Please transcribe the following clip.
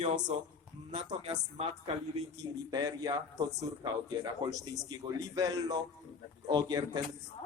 Natomiast matka Liryki Liberia to córka ogiera holsztyńskiego Livello. Ogier ten.